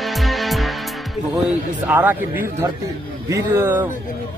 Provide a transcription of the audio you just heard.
तो इस आरा की वीर धरती, वीर।